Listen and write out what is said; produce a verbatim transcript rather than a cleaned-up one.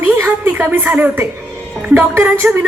हात निकामी झाले होते. डॉक्टरांच्या.